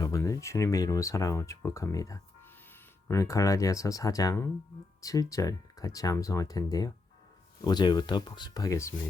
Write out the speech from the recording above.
여러분을 주님의 이름으로 사랑하고 축복합니다. 오늘 갈라디아서 4장 7절 같이 암송할 텐데요. 5절부터 복습하겠습니다.